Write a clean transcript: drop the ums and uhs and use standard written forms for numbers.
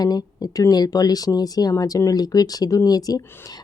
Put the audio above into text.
এখানে একটু nail polish নিয়েছি, আমার জন্য লিকুইড সিঁদুর নিয়েছি।